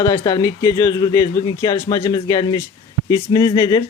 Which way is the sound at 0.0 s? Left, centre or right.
Centre.